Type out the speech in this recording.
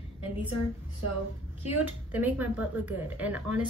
And these are so cute. They make my butt look good. And honestly,